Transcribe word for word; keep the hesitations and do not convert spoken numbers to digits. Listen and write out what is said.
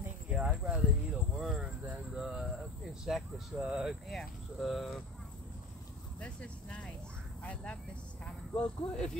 Yeah, I'd rather eat a worm than the insecticide. Yeah. Uh, This is nice. I love this salmon. Well, good. If you.